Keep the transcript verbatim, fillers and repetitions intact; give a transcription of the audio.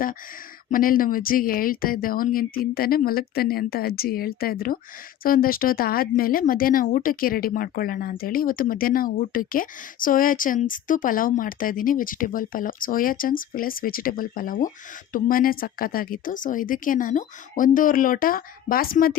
ಮನೇಲಿ ನಮ್ಮ ಅಜ್ಜಿಗೆ ಹೇಳ್ತಾ ಇದ್ದೆ, ಅವ್ನಿಗೇನು ತಿಂತಾನೆ ಮಲಗ್ತಾನೆ ಅಂತ ಅಜ್ಜಿ ಹೇಳ್ತಾಯಿದ್ರು. ಸೊ ಒಂದಷ್ಟು ಹೊತ್ತು ಆದಮೇಲೆ ಮಧ್ಯಾಹ್ನ ಊಟಕ್ಕೆ ರೆಡಿ ಮಾಡ್ಕೊಳ್ಳೋಣ ಅಂತೇಳಿ ಇವತ್ತು ಮಧ್ಯಾಹ್ನ ಊಟಕ್ಕೆ ಸೋಯಾ ಚಂಕ್ಸ್ದು ಪಲಾವ್ ಮಾಡ್ತಾಯಿದ್ದೀನಿ. Vegetable pulao, soya chunks plus vegetable pulao ತುಂಬಾ ಸಖತ್ತಾಗಿತ್ತು. ಸೊ ಇದಕ್ಕೆ ನಾನು ಒಂದೂವರೆ ಲೋಟ ಬಾಸ್ಮತಿ.